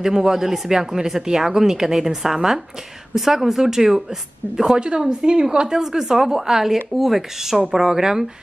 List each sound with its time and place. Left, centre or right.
0.0 s speech: centre
4.7 s a woman's voice: right
5.7 s speech: centre